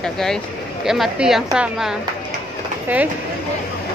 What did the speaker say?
Ya guys, ke MRT yang sama. Oke.